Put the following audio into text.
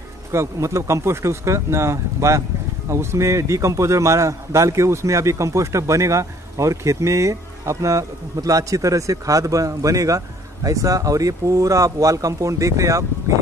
मतलब कंपोस्ट उसका उसमें डिकम्पोजर मारा डाल के उसमें अभी कंपोस्ट बनेगा और खेत में ये अपना मतलब अच्छी तरह से खाद बनेगा ऐसा। और ये पूरा आप वॉल कंपाउंड देख रहे हैं आप।